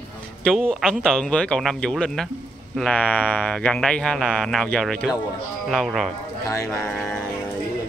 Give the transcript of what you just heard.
Chú ấn tượng với cậu Năm Vũ Linh đó là gần đây hay là nào giờ rồi chú? Lâu rồi. Lâu rồi. Thời mà Vũ Linh.